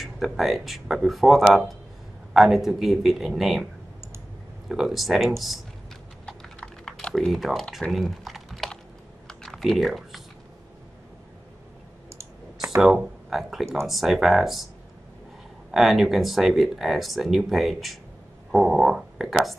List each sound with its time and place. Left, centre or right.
0.0 s speech: centre
4.6 s speech: centre
6.2 s typing: centre
12.7 s speech: centre
15.7 s speech: centre